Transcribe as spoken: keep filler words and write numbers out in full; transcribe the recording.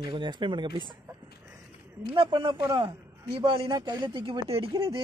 கொஞ்சம் எக்ஸ்பிளைன் பண்ணுங்க ப்ளீஸ். என்ன பண்ண போறோம்? தீபாவளினா கையில தூக்கி போட்டு வெடிக்கிறது.